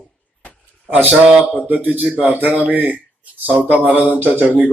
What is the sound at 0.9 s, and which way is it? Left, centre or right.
Speech, right.